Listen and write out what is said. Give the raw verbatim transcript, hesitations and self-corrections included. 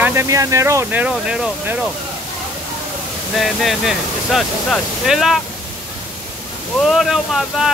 Κάντε μια νερό, νερό, νερό, νερό. Ναι, ναι, ναι. Εσάς, εσάς. Έλα. Ωραίο ομαδάρα.